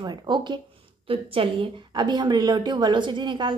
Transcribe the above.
Okay, तो चलिए अभी हम रिलेटिव वेलोसिटी निकाल।